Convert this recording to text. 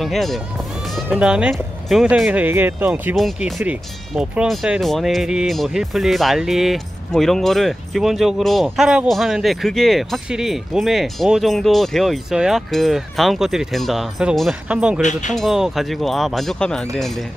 해야 돼요. 그 다음에 동영상에서 얘기했던 기본기 트릭, 뭐 frontside 180, 뭐 heelflip, ollie 뭐 이런 거를 기본적으로 하라고 하는데, 그게 확실히 몸에 어느 정도 되어 있어야 그 다음 것들이 된다. 그래서 오늘 한번 그래도 탄 거 가지고 아 만족하면 안 되는데.